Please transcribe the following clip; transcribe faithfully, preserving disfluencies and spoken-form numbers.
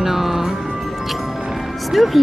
No. Snoopy.